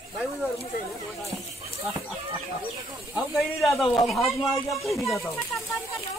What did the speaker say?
भाई वो अब कहीं नहीं जाता वो, अब हाथ में आ गया, अब कहीं नहीं जाता वो।